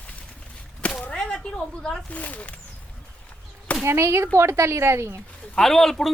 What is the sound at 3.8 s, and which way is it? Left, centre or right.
Speech, right.